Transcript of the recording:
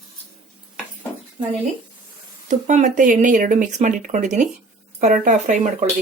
ನಾನಿಲ್ಲಿ ತುಪ್ಪ ಮತ್ತು ಎಣ್ಣೆ ಎರಡು ಮಿಕ್ಸ್ ಮಾಡಿ ಇಟ್ಕೊಂಡಿದ್ದೀನಿ ಪರೋಟ ಫ್ರೈ ಮಾಡ್ಕೊಳ್ಳೋದಕ್ಕೆ.